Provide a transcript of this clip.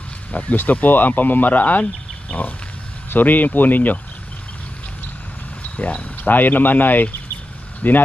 At gusto po ang pamamaraan, oh, suriin po ninyo. Yan. Tayo naman ay